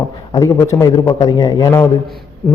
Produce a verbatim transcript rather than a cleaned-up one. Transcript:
அதிகபட்சமாக எதிர்பார்க்காதீங்க. ஏன்னா அது.